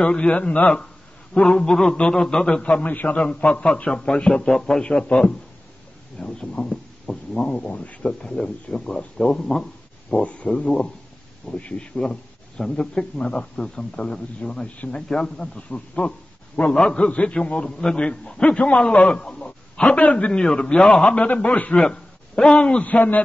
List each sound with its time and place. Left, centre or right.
0.0 s a man's voice: left
2.5 s a man's voice: left
3.2 s a man's voice: centre
8.1 s speech: centre
10.1 s a man's voice: left
20.3 s a man's voice: centre
21.7 s a man's voice: centre; by 23.2 s left